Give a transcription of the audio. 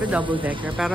Double decker. Pero